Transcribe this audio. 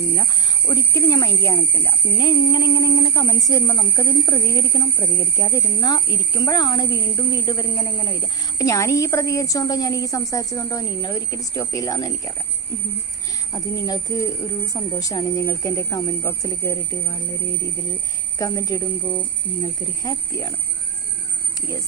ഒരിക്കലും ഞാൻ മൈൻഡ് ചെയ്യാൻ നിൽക്കില്ല. പിന്നെ ഇങ്ങനെ ഇങ്ങനെ ഇങ്ങനെ കമൻസ് വരുമ്പോൾ നമുക്കതിന് പ്രതികരിക്കണം. പ്രതികരിക്കാതിരുന്ന ഇരിക്കുമ്പോഴാണ് വീണ്ടും വീണ്ടും ഇവരിങ്ങനെ ഇങ്ങനെ വരിക. അപ്പം ഞാൻ ഈ പ്രതികരിച്ചുകൊണ്ടോ ഞാൻ ഈ സംസാരിച്ചതുകൊണ്ടോ നിങ്ങൾ ഒരിക്കലും സ്റ്റോപ്പ് ചെയ്യില്ല എന്ന് എനിക്കറിയാം. അത് നിങ്ങൾക്ക് ഒരു സന്തോഷമാണ്. നിങ്ങൾക്ക് എന്റെ കമൻറ്റ് ബോക്സിൽ കയറിയിട്ട് വളരെ രീതിയിൽ കമൻറ്റ് ഇടുമ്പോൾ നിങ്ങൾക്കൊരു ഹാപ്പിയാണ്. യെസ്.